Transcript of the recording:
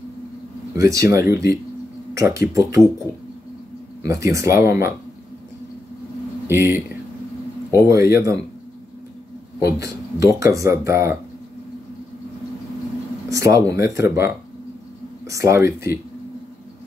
Većina ljudi čak i potuku na tim slavama i ovo je jedan od dokaza da slavu ne treba slaviti.